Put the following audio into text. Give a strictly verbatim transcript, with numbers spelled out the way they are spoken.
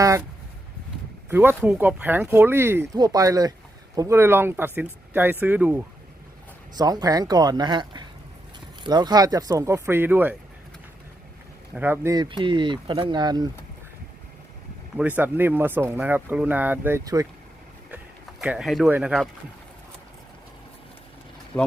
ถือว่าถูกกว่าแผงโพลีทั่วไปเลย ผมก็เลยลองตัดสินใจซื้อดู สองแผงก่อนนะฮะ แล้วค่าจัดส่งก็ฟรีด้วย นะครับ นี่พี่พนักงาน บริษัทนิ่มมาส่งนะครับ กรุณาได้ช่วย แกะให้ด้วยนะครับ ลอง